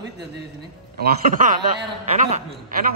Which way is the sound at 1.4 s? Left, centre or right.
Right.